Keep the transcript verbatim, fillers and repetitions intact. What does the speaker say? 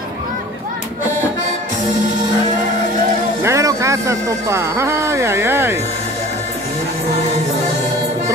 Negro Casas, compa. Ay, ay, ay.